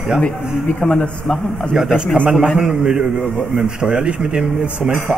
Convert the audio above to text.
Ja? Wie kann man das machen? Also ja, das kann man machen mit dem steuerlich, mit dem Instrument.